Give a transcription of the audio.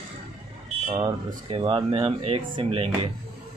और उसके बाद में हम एक सिम लेंगे।